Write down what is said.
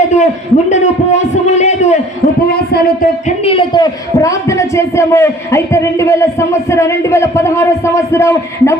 లేదు, ఉండని ఉపవాసము లేదు. ఉపవాసాలతో కన్నీళ్లతో ప్రార్థన చేశాము. అయితే 2000 సంవత్సరం, 2016 సంవత్సరం.